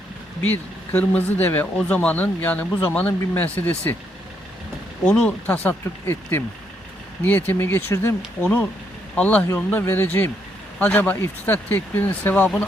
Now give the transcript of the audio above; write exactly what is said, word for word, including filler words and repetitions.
Bir kırmızı deve, o zamanın yani bu zamanın bir Mercedes'i. Onu tasadduk ettim. Niyetimi geçirdim. Onu Allah yolunda vereceğim. Acaba iftitah tekbirinin sevabını